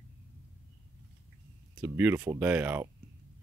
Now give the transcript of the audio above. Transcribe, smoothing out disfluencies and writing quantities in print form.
It's a beautiful day out.